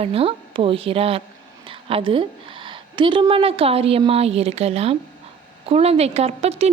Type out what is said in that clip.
போகிறார். அது திருமண காரியமாக இருக்கலாம், குழந்தை கற்பத்தின்.